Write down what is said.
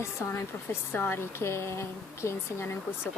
Sono i professori che insegnano in questo